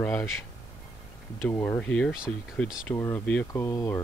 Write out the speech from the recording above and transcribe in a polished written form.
Garage door here, so you could store a vehicle or